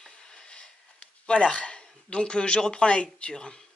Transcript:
Voilà, donc je reprends la lecture.